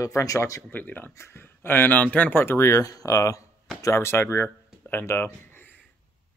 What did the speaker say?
The front shocks are completely done. And I'm tearing apart the rear, driver's side rear, and